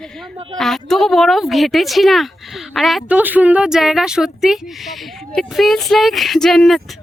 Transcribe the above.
এত বরফ ঘেটেছি না, আর এত সুন্দর জায়গা, সত্যি it feels like জান্নাত।